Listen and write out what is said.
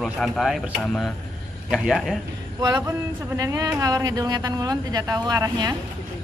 Santai bersama Yahya ya. Walaupun sebenarnya ngalor ngidul ngetan ngulon tidak tahu arahnya.